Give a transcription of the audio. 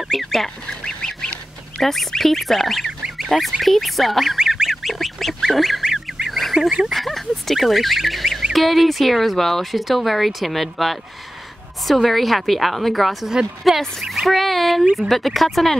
Eat that. That's pizza. That's pizza. It's ticklish. Gertie's here as well. She's still very timid, but still very happy out on the grass with her best friends. But the cuts on her